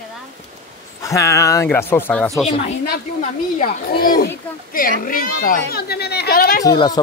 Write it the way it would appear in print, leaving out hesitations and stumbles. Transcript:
Ah, grasosa, grasosa. Imagínate una milla. Qué rica. Sí, la sopa.